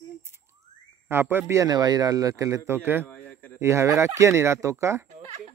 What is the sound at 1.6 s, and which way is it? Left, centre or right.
Speech, right.